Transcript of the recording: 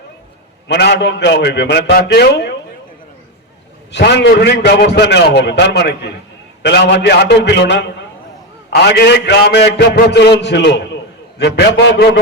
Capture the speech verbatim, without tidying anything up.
মানে আটক দেওয়া হইবে, মানে তাকেও সাংগঠনিক ব্যবস্থা নেওয়া হবে। তার মানে কি? তাহলে আমাকে আটক দিল না। আগে গ্রামে একটা প্রচলন ছিল যে ব্যাপক রকম।